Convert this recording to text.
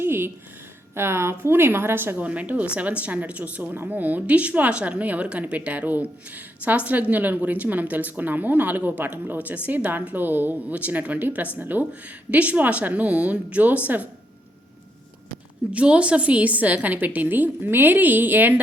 Pune Maharashtra government 7th standard చూస్తూ ఉన్నాము. Dish వాషర్ను ఎవరు కనిపెట్టారు? శాస్త్రజ్ఞులను గురించి మనం తెలుసుకున్నాము నాలుగవ పాఠంలో వచ్చేసి దాంట్లో వచ్చినటువంటి ప్రశ్నలు. డిష్ వాషర్ను జోసఫీస్ కనిపెట్టింది. మేరీ.